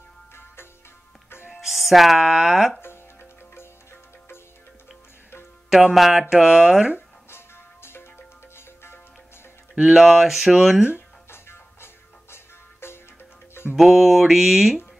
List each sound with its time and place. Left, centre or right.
1.5 s speech: centre
2.8 s music: left
5.9 s speech: centre
7.2 s music: left
9.8 s speech: centre
11.2 s music: left
13.7 s speech: centre